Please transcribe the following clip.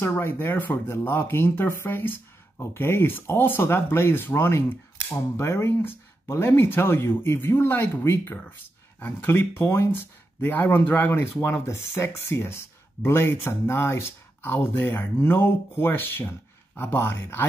Right there for the lock interface. Okay, it's also that blade is running on bearings. But let me tell you, if you like recurves and clip points, the Iron Dragon is one of the sexiest blades and knives out there. No question about it.